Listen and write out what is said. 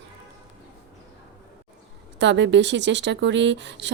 তবে বেশি চেষ্টা করি।